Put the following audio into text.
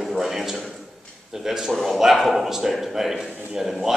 The right answer. That's sort of a laughable mistake to make, and yet in life,